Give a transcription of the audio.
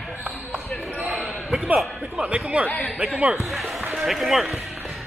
Pick him up. Pick him up. Make him work. Make him work. Make him work.